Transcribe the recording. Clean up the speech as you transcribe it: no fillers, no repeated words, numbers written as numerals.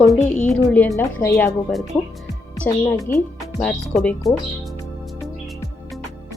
ಈರುಳ್ಳಿ ಎಲ್ಲ ಫ್ರೈ ಆಗೋವರೆಗೂ ಚೆನ್ನಾಗಿ ಬಾಡಿಸ್ಕೋಬೇಕು.